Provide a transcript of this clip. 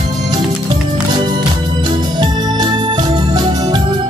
(no speech)